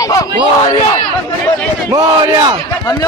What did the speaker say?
Morya Morya.